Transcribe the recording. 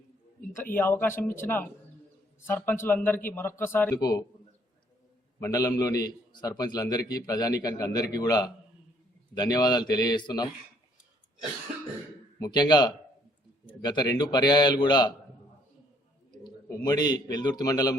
ఇంత ఈ అవకాశం ఇచ్చిన సర్పంచులందరికీ మరొక్కసారి మండలంలోని సర్పంచ్లందరికీ, ప్రజానీకానికి అందరికీ కూడా ధన్యవాదాలు తెలియజేస్తున్నాం. ముఖ్యంగా గత 2 పర్యాయాలు కూడా ఉమ్మడి వెల్దుర్తి మండలం.